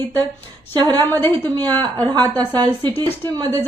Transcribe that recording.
तर शहरामध्येही तुम्ही राहत असाल, सिटी सिस्टीममध्ये.